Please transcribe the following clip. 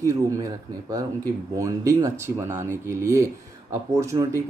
ही room में रखने पर उनकी बॉन्डिंग अच्छी बनाने के लिए अपॉर्चुनिटी।